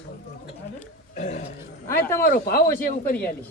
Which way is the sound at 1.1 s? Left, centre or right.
Left.